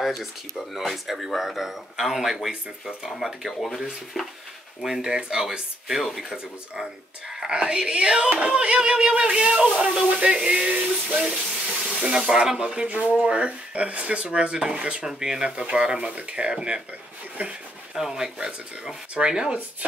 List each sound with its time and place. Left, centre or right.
0.0 s speech: centre
4.8 s speech: centre
5.9 s speech: centre
6.3 s speech: centre
12.0 s speech: right
17.4 s speech: right
17.9 s speech: centre